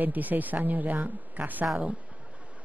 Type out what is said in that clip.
26 años ya, casado.